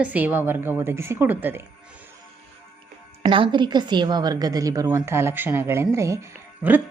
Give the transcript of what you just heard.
ಸೇವಾ ವರ್ಗ ಒದಗಿಸಿಕೊಡುತ್ತದೆ. ನಾಗರಿಕ ಸೇವಾ ವರ್ಗದಲ್ಲಿ ಬರುವಂತಹ ಲಕ್ಷಣಗಳೆಂದರೆ.